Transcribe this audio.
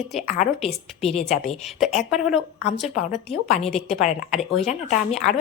ক্ষেত্রে আরও টেস্ট বেড়ে যাবে। তো একবার হলেও আমচুর পাউডার দিয়েও বানিয়ে দেখতে পারেন। আর ওই রান্নাটা আমি আরও